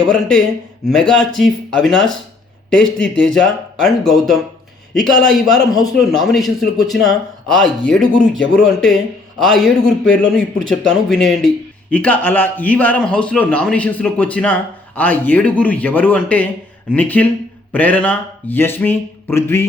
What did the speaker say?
ఎవరంటే mega chief Avinash, tasty Teja and Gautam. ఇక అలా ఈ వారం హౌస్లో నామినేషన్స్లోకి వచ్చిన ఆ ఏడుగురు ఎవరు అంటే ఆ ఏడుగురు పేర్లను ఇప్పుడు చెప్తాను, వినేయండి. ఇక అలా ఈ వారం హౌస్లో నామినేషన్స్లోకి వచ్చిన ఆ ఏడుగురు ఎవరు అంటే నిఖిల్, ప్రేరణ, యష్మి, పృథ్వీ.